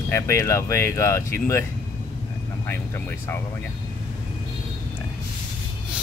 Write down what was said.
EPLV G90 năm 2016 các bác nhé.